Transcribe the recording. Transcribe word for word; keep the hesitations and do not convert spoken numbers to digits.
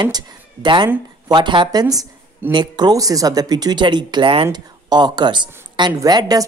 Then what happens? Necrosis of the pituitary gland occurs. And where does